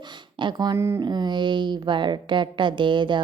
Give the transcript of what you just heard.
এখন এই বাটারটা দিয়ে দেওয়া।